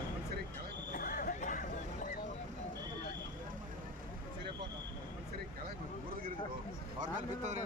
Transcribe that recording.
ಸರಿ ಕೆಳಗೆ, ಸರಿಯಪ್ಪ, ಸರಿ ಕೆಳಗೆ ಮುರಿದು ಅವ್ರ ಮೇಲೆ ಬಿತ್ತಂದ್ರೆ.